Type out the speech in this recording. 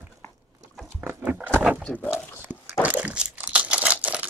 Empty box.